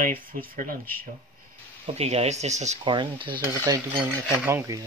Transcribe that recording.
My food for lunch, yo. Okay guys, this is corn. This is what I do if I'm hungry.